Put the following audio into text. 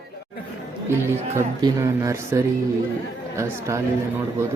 ಇಲ್ಲಿ ಕಬ್ಬಿನ nursery stall ಇದೆ, ನೋಡಬಹುದು.